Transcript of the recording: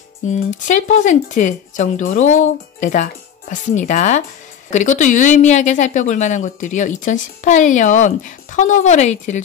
7% 정도로 내다봤습니다. 그리고 또 유의미하게 살펴볼 만한 것들이요. 2018년 turnover rate를.